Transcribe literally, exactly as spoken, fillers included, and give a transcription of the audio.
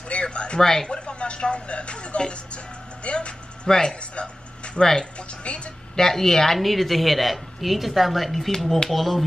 With everybody. Right. What if I'm not strong enough? Who you gonna listen to? Them? Right. Snow. Right. What you need to That, yeah, I needed to hear that. You need to stop letting these people walk all over